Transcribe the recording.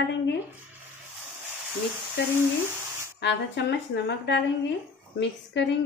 डालेंगे, मिक्स करेंगे। आधा चम्मच नमक डालेंगे, मिक्स करेंगे।